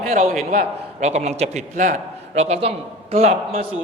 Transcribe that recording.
ให้เราเห็นว่าเรากำลังจะผิดพลาดเราก็ต้องกลับมาสู่